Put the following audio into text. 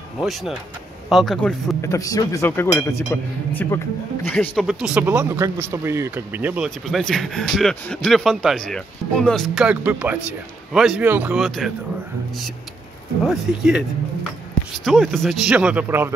Мощно. Алкоголь, фу, это все без алкоголя, это типа, чтобы туса была, но как бы чтобы и как бы не было, типа, знаете, для фантазии. У нас как бы party. Возьмем-ка вот этого. Офигеть. Что это? Зачем это, правда?